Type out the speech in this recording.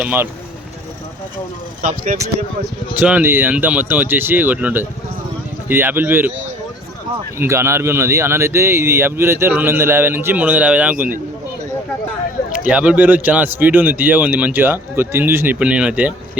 Mall. చూడండి, అంతా మొత్తం వచ్చేసి కొట్లు ఉంటుంది. ఇది యాపిల్ బేరు, ఇంకా అనార్ బి ఉన్నది. అనార్ అయితే ఇది యాపిల్ బేరు అయితే 250 నుంచి 350 దాకా ఉంది. యాపిల్ బేరు చాలా స్వీట్ ఉంది, తీయగా ఉంది మంచిగా. ఇంకో తిని చూసిన ఇప్పుడు నేనైతే.